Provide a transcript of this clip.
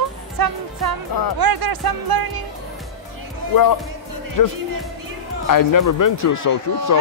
Were there some learning? Well, just I'd never been to a social, so.